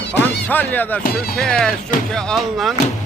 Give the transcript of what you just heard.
Antalya'da söke söke alınan.